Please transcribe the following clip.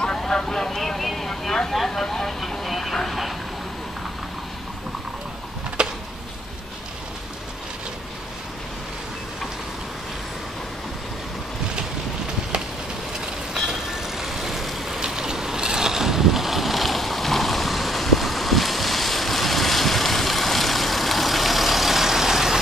Направление 19:04.